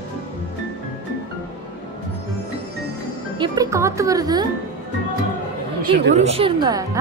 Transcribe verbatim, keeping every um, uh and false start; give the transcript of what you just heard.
எப்படி காத்து வருது? ஏய், ஒரு நிமிஷம் இருங்க.